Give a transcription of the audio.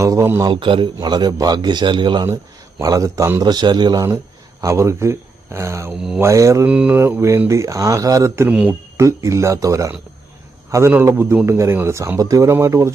പുണർതം ആൾക്കാർ വളരെ ഭാഗ്യശാലികളാണ്, വളരെ തന്ത്രശാലികളാണ്. അവർക്ക് വയറിന് വേണ്ടി ആഹാരത്തിന് മുട്ട് ഇല്ലാത്തവരാണ്. അതിനുള്ള ബുദ്ധിമുട്ടും കാര്യങ്ങളും സാമ്പത്തികപരമായിട്ട് കുറച്ച്.